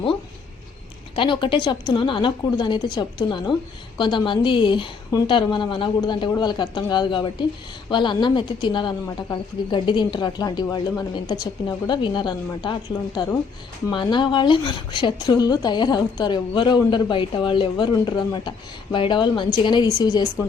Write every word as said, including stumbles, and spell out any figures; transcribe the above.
కానీ ఒకటే చెప్తున్నాను, అనకూడదు అని అయితే చెప్తున్నాను. కొంతమంది ఉంటారు, మనం అనకూడదు అంటే కూడా వాళ్ళకి అర్థం కాదు కాబట్టి వాళ్ళు అన్నం అయితే తినరనమాట. కడుపుకి గడ్డి తింటారు. అట్లాంటి వాళ్ళు మనం ఎంత చెప్పినా కూడా వినరనమాట. అట్లా ఉంటారు. మన వాళ్ళే మనకు శత్రువులు తయారవుతారు. ఎవ్వరూ ఉండరు బయట వాళ్ళు, ఎవ్వరు ఉండరు అనమాట. బయట వాళ్ళు మంచిగానే రిసీవ్ చేసుకుంటారు.